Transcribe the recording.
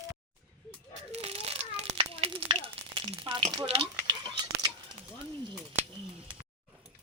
পাঁচ ফোড়ন।